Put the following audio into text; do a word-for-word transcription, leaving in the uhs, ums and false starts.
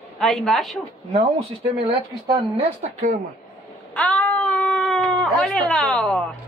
Aí embaixo? Não, o sistema elétrico está nesta cama. Ah, esta olha lá, ó.